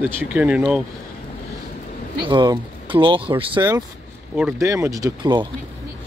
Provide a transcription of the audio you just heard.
That she can, you know, claw herself or damage the claw.